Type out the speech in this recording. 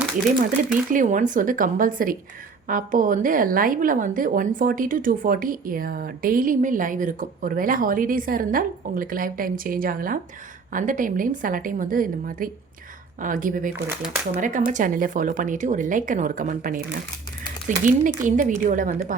இதே மாதிரி weekly once வந்து கம்பல்சரி. அப்போது வந்து லைவில் வந்து 140 to 240 டெய்லியுமே லைவ் இருக்கும். ஒரு வேளை ஹாலிடேஸாக இருந்தால் உங்களுக்கு live time change ஆகலாம். அந்த டைம்லேயும் சில டைம் வந்து இந்த மாதிரி கிவ்அவே கொடுக்கலாம். ஸோ மறக்காமல் சேனலை ஃபாலோ பண்ணிவிட்டு ஒரு லைக் அண்ட் ஒரு கமெண்ட் பண்ணிடுங்க. ஸோ இன்றைக்கி இந்த வீடியோவில் வந்து.